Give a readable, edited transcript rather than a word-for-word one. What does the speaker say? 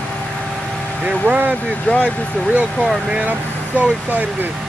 It runs, it drives, it's a real car, man. I'm so excited to